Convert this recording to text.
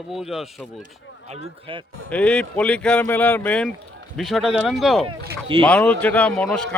সবুজ আর সবুজ। আলু খ্যাত। এই পলিকার মেলার মেন বিষয়টা জানেন তো? মানুষ যেটা মনস্কামনা।